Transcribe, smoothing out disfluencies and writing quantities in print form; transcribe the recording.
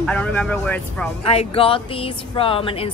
I don't remember where it's from. I got these from an